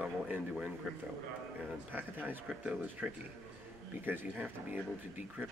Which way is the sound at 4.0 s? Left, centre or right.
Right.